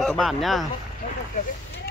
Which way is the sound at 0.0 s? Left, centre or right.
Centre.